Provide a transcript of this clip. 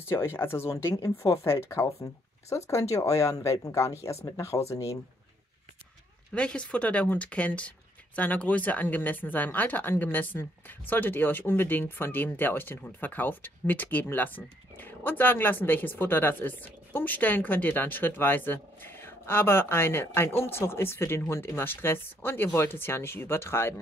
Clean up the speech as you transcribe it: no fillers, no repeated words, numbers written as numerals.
Müsst ihr euch also so ein Ding im Vorfeld kaufen. Sonst könnt ihr euren Welpen gar nicht erst mit nach Hause nehmen. Welches Futter der Hund kennt, seiner Größe angemessen, seinem Alter angemessen, solltet ihr euch unbedingt von dem, der euch den Hund verkauft, mitgeben lassen. Und sagen lassen, welches Futter das ist. Umstellen könnt ihr dann schrittweise. Aber ein Umzug ist für den Hund immer Stress und ihr wollt es ja nicht übertreiben.